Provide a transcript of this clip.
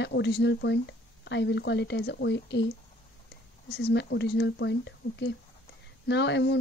Original point, I will call it as A. This is my original point. Okay, now I want